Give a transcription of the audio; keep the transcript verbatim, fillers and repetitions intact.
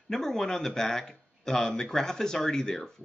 Number one on the back, um, the graph is already there for